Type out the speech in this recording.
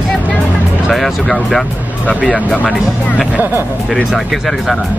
Saya suka udang, tapi yang nggak manis. Jadi saya geser ke sana.